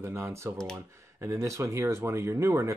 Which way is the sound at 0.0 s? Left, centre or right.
Right.